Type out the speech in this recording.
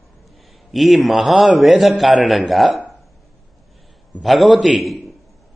ఈ మహావేధ కారణంగా భగవతి.